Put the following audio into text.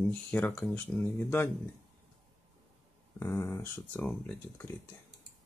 Ніхера, конечно, не видать, блядь. Що це вам, блядь, відкрити?